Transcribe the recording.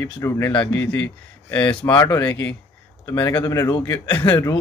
Tips ढूंढने लग गई थी स्मार्ट होने की। तो मैंने कहा तुमने रूह।